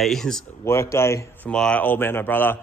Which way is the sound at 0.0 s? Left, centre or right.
Centre.